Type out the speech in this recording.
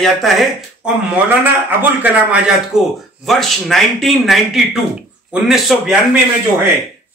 जाता है। और मौलाना अबुल कलाम आजाद को वर्ष 1992 में जो है।